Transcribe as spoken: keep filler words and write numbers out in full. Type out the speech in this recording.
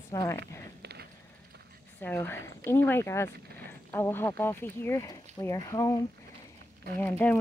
Night. So anyway, guys, I will hop off of here. We are home and done.